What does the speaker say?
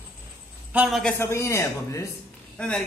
Parmak hesabı yine yapabiliriz. Ömer.